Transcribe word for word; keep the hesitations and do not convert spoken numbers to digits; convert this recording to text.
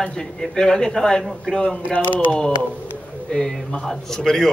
Sánchez, eh, pero él estaba, en, creo, en un grado eh, más alto. Superior.